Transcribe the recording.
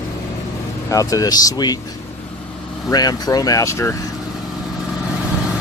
Out to this sweet Ram ProMaster.